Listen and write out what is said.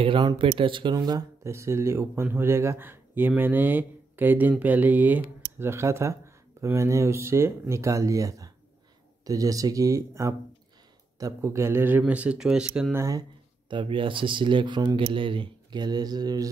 Background पे touch करूँगा तो इसलिए ओपन हो जाएगा। ये मैंने कई दिन पहले ये रखा था पर मैंने उससे निकाल लिया था। तो जैसे कि आपको गैलरी में से चॉइस करना है तो आप यहाँ से select from gallery.